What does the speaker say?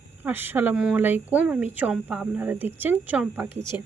আসসালামু আলাইকুম, আমি চম্পা, আপনারা দেখছেন চম্পা কিচেন।